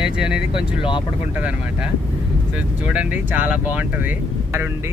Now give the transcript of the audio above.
Village అనేది కొంచెం లోపలికి ఉంటుంది అనమాట. సో చూడండి చాలా బాగుంటుంది. ఉండి.